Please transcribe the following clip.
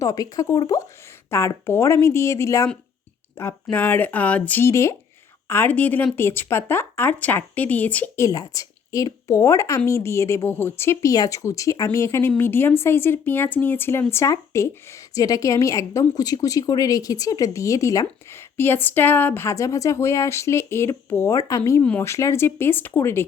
অপেক্ষা করব। তারপর আমি দিয়ে দিলাম আপনার জিরে, আর দিয়ে দিলাম তেজপাতা, আর 4টে দিয়েছি এলাচ। এরপর আমি দিয়ে দেব হচ্ছে পেঁয়াজ কুচি। আমি এখানে মিডিয়াম সাইজের পেঁয়াজ নিয়েছিলাম 4টে, যেটাকে আমি একদম কুচি কুচি করে রেখেছি, এটা দিয়ে দিলাম। পেঁয়াজটা ভাজা ভাজা হয়ে আসলে এরপর আমি মশলার যে পেস্ট করে